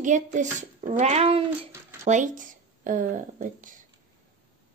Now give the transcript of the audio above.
Get this round plate with.